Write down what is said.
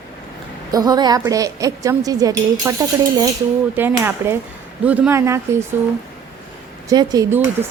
તો હવે આપણે એક ચમચી જેટલી ફટકડી લેશું, તેને આપણે દૂધમાં નાખીશું, જેથી દૂધ.